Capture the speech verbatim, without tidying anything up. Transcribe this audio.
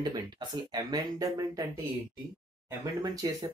amendment, అసలు amendment అంటే ఏంటి, అమెండ్మెంట్ చేసే